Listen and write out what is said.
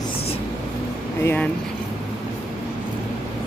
Ayan.